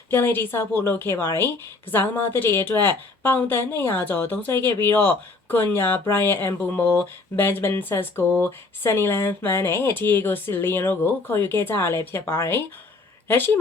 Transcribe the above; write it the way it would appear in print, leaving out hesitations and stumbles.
ပြန်လည်တည်ဆောက်ဖို့လုပ်ခဲ့ပါတယ်။ကစားသမားသစ်တွေအတွက်ပေါင်သန်း200ကျော်သုံးစွဲခဲ့ပြီးတော့ကွန်ညာ၊ ဘရိုင်ယန်အမ်ဘူမို၊ ဘန်ဂျမင်ဆက်ကို၊ ဆန်နီလန်မန်နဲ့ဒီယေဂိုစီလီယန်တို့ကိုခေါ်ယူခဲ့ကြတာလည်းဖြစ်ပါတယ်။လက်ရှိ